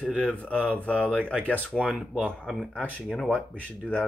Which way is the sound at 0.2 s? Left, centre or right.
Centre.